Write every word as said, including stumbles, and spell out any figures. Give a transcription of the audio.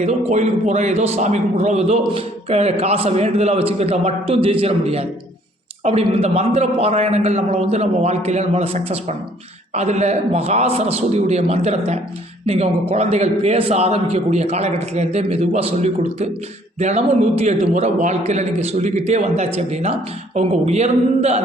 ஏதோ கோயிலுக்கு போகிறோம், ஏதோ சாமி கும்பிட்றோம், ஏதோ க காசை வேண்டுதலாக வச்சுக்கிறத மட்டும் ஜெயிச்சிட முடியாது. அப்படி இந்த மந்திர பாராயணங்கள் நம்மளை வந்து நம்ம வாழ்க்கையில் நம்மளை சக்ஸஸ் பண்ணும். அதில் மகா சரஸ்வதியுடைய மந்திரத்தை நீங்கள் உங்கள் குழந்தைகள் பேச ஆரம்பிக்கக்கூடிய காலகட்டத்திலேருந்தே மெதுவாக சொல்லிக் கொடுத்து தினமும் நூற்றி எட்டு முறை வாழ்க்கையில் நீங்கள் சொல்லிக்கிட்டே வந்தாச்சு அப்படின்னா அவங்க உயர்ந்த.